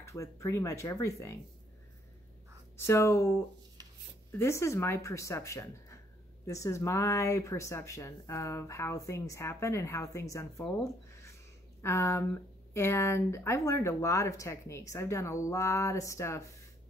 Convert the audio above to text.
With pretty much everything. So this is my perception. This is my perception of how things happen and how things unfold. And I've learned a lot of techniques. I've done a lot of stuff.